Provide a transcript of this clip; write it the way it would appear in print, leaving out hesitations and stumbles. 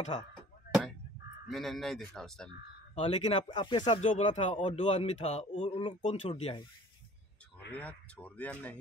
था? नहीं, मैंने नहीं देखा उस टाइम में। लेकिन आपके साथ जो बोला था और दो आदमी था, वो उन लोग कौन छोड़ दिया है? छोड़ दिया, छोड़ दिया नहीं।